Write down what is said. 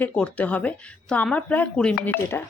করতে হবে। তো আমার প্রায় 20 মিনিট এটা।